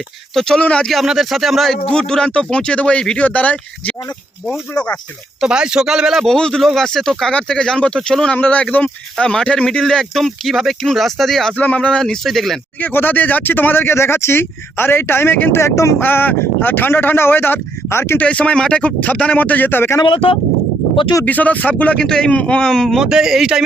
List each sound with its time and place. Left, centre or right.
0.3 s speech: centre
0.9 s speech: centre
5.4 s speech: centre
6.2 s speech: centre
8.4 s speech: centre
11.5 s speech: centre
12.8 s speech: left
16.0 s speech: left
18.2 s speech: centre
21.2 s speech: centre
21.9 s speech: centre
23.0 s speech: centre